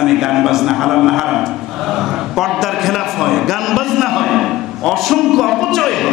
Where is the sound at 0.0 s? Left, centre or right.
Centre.